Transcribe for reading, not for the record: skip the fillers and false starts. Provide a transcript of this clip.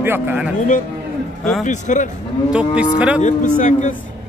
Bu yoqqa ana. Nomer 940 940 78.